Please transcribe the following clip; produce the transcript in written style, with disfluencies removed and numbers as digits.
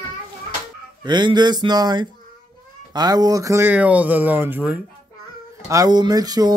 In this night, I will clear all the laundry. I will make sure.